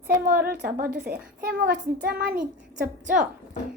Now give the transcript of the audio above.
세모를 접어주세요. 세모가 진짜 많이 접죠?